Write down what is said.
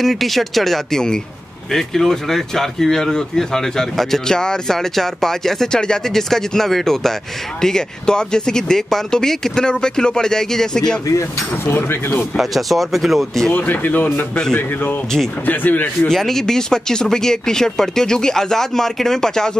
कितनी T shirt चढ़ जाती होंगी? 1 किलो चढ़े, 4 की भी एवरेज होती है, 4.5 की। अच्छा, 4, 4.5, 5 ऐसे चढ़ जाते हैं, जिसका जितना वेट होता है। ठीक है, तो आप जैसे कि देख पा रहे हो, तो भी ये कितने रुपए किलो पड़ जाएगी? जैसे कि आप 100 रुपये किलो होती है। अच्छा, 100 रुपये किलो होती है। 100 रुपये किलो, 90 रुपये किलो जी, जैसी वैरायटी, यानी कि 20-25 रुपए की एक टी शर्ट पड़ती है, जो कि आज़ाद मार्केट में 50।